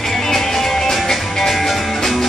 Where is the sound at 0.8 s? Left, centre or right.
Centre.